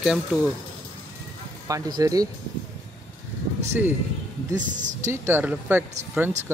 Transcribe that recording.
Came to Pondicherry. See, this street reflects French.